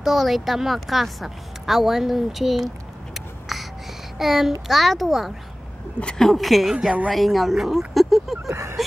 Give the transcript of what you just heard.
Todo, estamos a casa, aguando un chin. Ahora tú hablas. Ok, ya Ryan habló.